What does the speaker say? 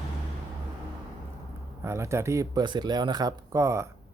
หลังจากที่เปิดเสร็จแล้วนะครับ ก็